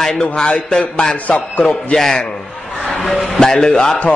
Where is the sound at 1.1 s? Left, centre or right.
Left.